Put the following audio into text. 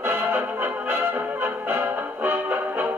(no speech)